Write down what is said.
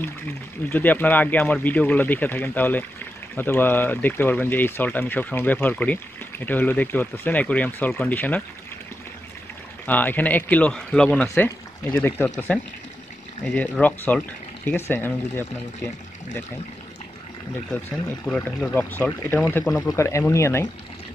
যদি আপনারা আগে আমার ভিডিওগুলো দেখে থাকেন তাহলে হয়তোবা দেখতে পারবেন যে এই সল্ট আমি সবসময় ব্যবহার করি। এটা হলো দেখতে পাচ্ছেন aquarium salt conditioner. এখানে 1 কিলো লবণ আছে, এই যে দেখতে পাচ্ছেন, এই যে রক সল্ট, ঠিক আছে। আমি যদি আপনাদেরকে দেখাই, দেখতে পাচ্ছেন এই পুরোটা হলো রক সল্ট। এটার মধ্যে কোনো প্রকার অ্যামোনিয়া নাই।